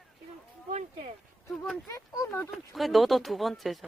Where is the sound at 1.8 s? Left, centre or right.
Left.